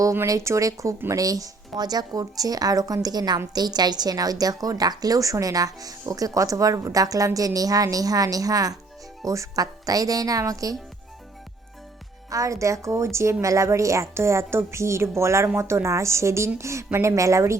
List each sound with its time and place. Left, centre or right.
0.3 s a woman's voice: right
12.3 s a woman's voice: right